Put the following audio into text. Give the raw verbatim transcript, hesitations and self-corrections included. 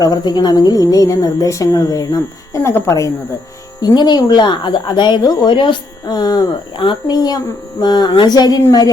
പ്രവർത്തിക്കണമെങ്കിൽ ഇന്ന ഇന്ന നിർദ്ദേശങ്ങൾ വേണം എന്നൊക്കെ പറയുന്നത്. ഇങ്ങനെയുള്ള അത് അതായത് ഓരോ ആത്മീയ ആചാര്യന്മാർ.